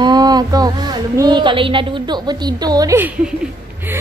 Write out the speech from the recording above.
Oh, kau. Ni kalau Ina duduk pun tidur ni.